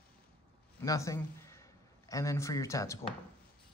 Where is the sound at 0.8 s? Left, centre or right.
Centre.